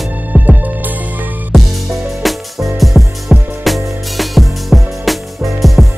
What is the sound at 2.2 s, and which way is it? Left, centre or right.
Music, centre.